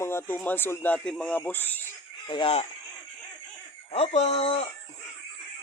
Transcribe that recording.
Mga 2 months old natin, mga boss. Kaya, opo!